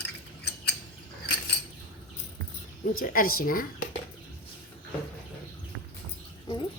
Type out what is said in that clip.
ಒಂಚೂರು ಅರಿಶಿನ.